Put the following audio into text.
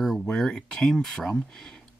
Where it came from.